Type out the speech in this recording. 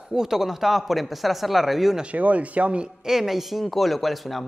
Justo cuando estábamos por empezar a hacer la review nos llegó el Xiaomi Mi 5, lo cual es una